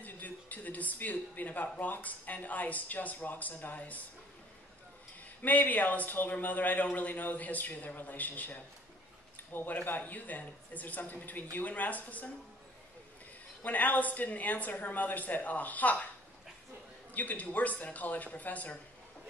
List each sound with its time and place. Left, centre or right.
0.0 s speech: left
5.4 s a man's voice: left
13.6 s speech: left
17.1 s speech: left